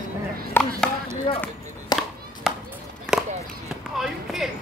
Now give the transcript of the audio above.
Who's about to be up? Oh, you kidding?